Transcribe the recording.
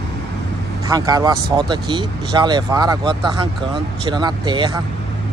Arrancaram o asfalto aqui, já levaram, agora tá arrancando, tirando a terra.